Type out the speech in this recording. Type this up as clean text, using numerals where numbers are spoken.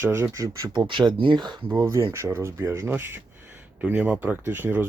Szczerze, przy poprzednich była większa rozbieżność. Tu nie ma praktycznie.